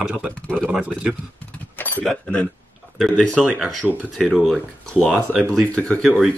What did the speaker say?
How much it helps, but online, so they do. So do that, and then they sell like actual potato like cloth, I believe, to cook it, or you